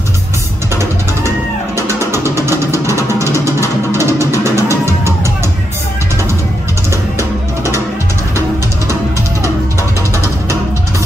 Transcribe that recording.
(no speech)